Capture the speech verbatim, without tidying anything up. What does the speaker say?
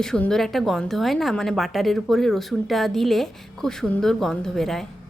সুন্দর একটা গন্ধ হয় না, মানে বাটারের উপরে রসুনটা দিলে খুব সুন্দর গন্ধ বেরায়।